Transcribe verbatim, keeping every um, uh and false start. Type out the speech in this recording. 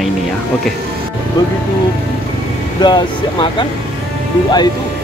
Ini ya. Oke. Begitu udah siap makan, dulu air itu.